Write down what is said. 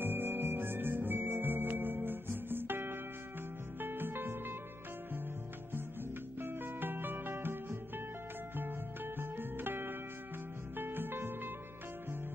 (no speech)